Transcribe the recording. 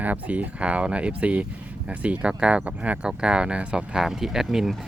นะครับสีขาวนะ FC นะ499 กับ 599 นะสอบถามที่แอดมิน